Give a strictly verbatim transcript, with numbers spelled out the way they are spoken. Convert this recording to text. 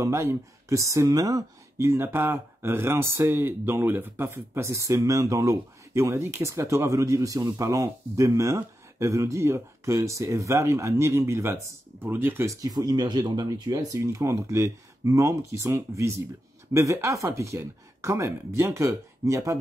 Que ses mains, il n'a pas rincé dans l'eau, il n'a pas fait passer ses mains dans l'eau. Et on a dit, qu'est-ce que la Torah veut nous dire ici en nous parlant des mains? Elle veut nous dire que c'est Evarim Anirim Bilvat, pour nous dire que ce qu'il faut immerger dans le bain rituel, c'est uniquement donc les membres qui sont visibles. Mais ve'afal piken, quand même, bien qu'il n'y a pas